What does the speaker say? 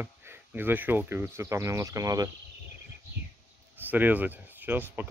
Не защелкиваются, там немножко надо срезать. Сейчас пока.